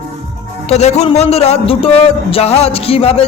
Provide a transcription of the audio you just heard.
তো দেখুন বন্ধুরা, দুটো জাহাজ কিভাবে